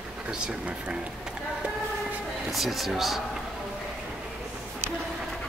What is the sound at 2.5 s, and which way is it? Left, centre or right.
Speech, centre.